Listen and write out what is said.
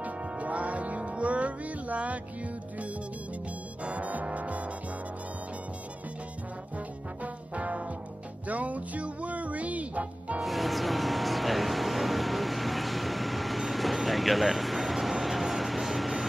Why you worry like you do? Don't you worry. Thank you. Galera.